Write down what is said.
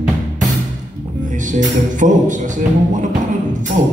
When they said them folks, I said, well, what about them folks?